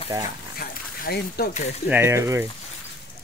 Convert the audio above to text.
Gak entuk, guys. Lah ya kuwi.